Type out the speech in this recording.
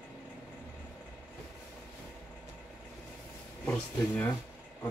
Простыня.